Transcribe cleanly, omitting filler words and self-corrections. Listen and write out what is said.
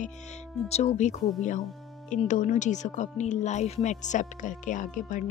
जो भी खूबियाँ हों, इन दोनों चीज़ों को अपनी लाइफ में एक्सेप्ट करके आगे बढ़ना।